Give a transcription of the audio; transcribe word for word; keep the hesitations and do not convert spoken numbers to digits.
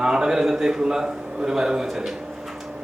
നാടകരംഗത്തേക്കുള്ള ഒരു വരവെന്ന് വെച്ചാൽ.